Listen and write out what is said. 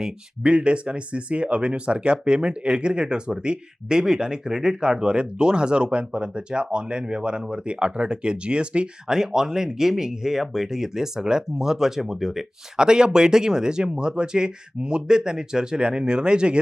Bill desk आणि CCA avenue सारख्या payment एग्रिगेटर्सवरती debit आणि क्रेडिट कार्डद्वारे 2000 रुपयांपर्यंतच्या ऑनलाईन व्यवहारांवरती 18% GST आणि ऑनलाईन गेमिंग हे या बैठकीतले सगळ्यात महत्त्वाचे मुद्दे होते. आता या बैठकीमध्ये जे महत्त्वाचे मुद्दे त्यांनी चर्चले आणि निर्णय जे घेतले.